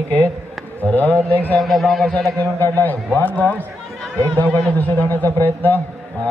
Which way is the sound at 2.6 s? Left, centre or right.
Left.